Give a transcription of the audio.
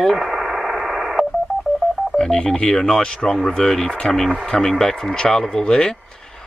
And you can hear a nice strong revertive coming back from Charleville there.